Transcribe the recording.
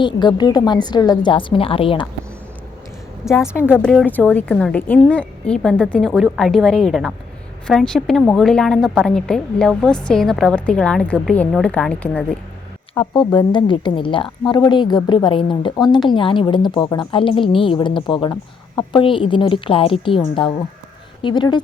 ഗബ്രിയുടെ മനസ്സിലുള്ളത് ജാസ്മിനെ അറിയണം. ജാസ്മിൻ ഗബ്രിയോട് ചോദിക്കുന്നുണ്ട്, ഇന്ന് ഈ ബന്ധത്തിന് ഒരു അടിവരയിടണം. ഫ്രണ്ട്ഷിപ്പിന് മുകളിലാണെന്ന് പറഞ്ഞിട്ട് ലവേഴ്സ് ചെയ്യുന്ന പ്രവൃത്തികളാണ് ഗബ്രി എന്നോട് കാണിക്കുന്നത്. അപ്പോൾ ബന്ധം കിട്ടുന്നില്ല. മറുപടി ഗബ്രി പറയുന്നുണ്ട്, ഒന്നുകിൽ ഞാൻ ഇവിടുന്ന് പോകണം, അല്ലെങ്കിൽ നീ ഇവിടുന്ന് പോകണം. അപ്പോഴേ ഇതിനൊരു ക്ലാരിറ്റി ഉണ്ടാവൂ. ഇവരുടെ.